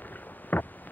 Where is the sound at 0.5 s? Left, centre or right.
Left.